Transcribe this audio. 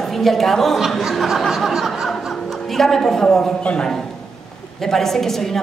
Al fin y al cabo. Dígame, por favor, don Mario, ¿le parece que soy una